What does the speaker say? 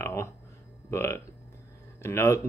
But